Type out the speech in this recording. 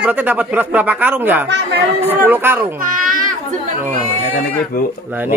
Berarti dapat beras berapa karung ya? 10 karung. Oh. Ngeten iki, Bu. Lah, ini.